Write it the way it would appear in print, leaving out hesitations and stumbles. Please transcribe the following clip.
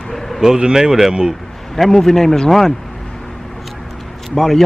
What was the name of that movie? That movie name is Run. About a